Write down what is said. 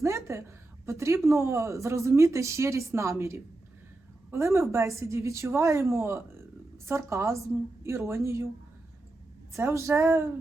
Потрібно зрозуміти щирість намірів. Коли ми в бесіді відчуваємо сарказм, іронію, це вже